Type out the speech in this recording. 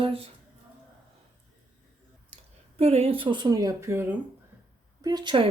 Böreğin sosunu yapıyorum. Bir çay